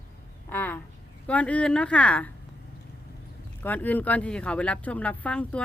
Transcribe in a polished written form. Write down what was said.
ก่อนอื่นเนาะค่ะ ก่อนอื่นก่อนที่จะเข้าไปรับชมรับฟังตัว